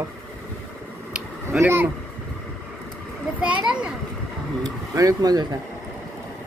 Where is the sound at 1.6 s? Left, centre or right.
Right.